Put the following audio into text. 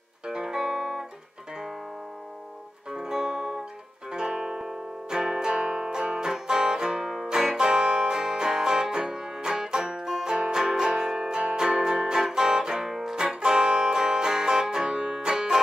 (no speech)